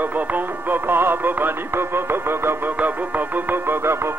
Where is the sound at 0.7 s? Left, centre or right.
Right.